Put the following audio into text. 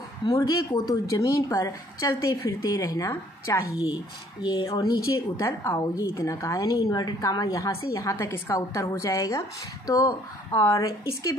मुर्गे को तो ज़मीन पर चलते फिरते रहना चाहिए, ये और नीचे उतर आओ, ये इतना कहा, यानी इन्वर्टेड कामा यहाँ से यहाँ तक इसका उत्तर हो जाएगा। तो और इसके।